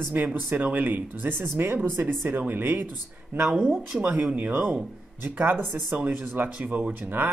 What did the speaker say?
Membros serão eleitos? Esses membros eles serão eleitos na última reunião de cada sessão legislativa ordinária.